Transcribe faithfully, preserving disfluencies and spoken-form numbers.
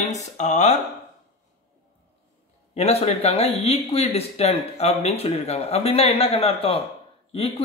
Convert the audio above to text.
R என்ன சொல்லியிருக்காங்க? Equi distant அப்படின்னு சொல்லியிருக்காங்க. அப்படின்னா என்ன கண்ணு அர்த்தம்? ஈக்வி.